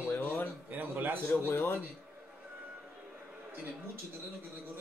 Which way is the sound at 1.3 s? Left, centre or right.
Left.